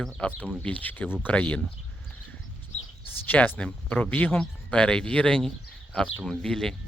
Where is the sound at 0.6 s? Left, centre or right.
Left.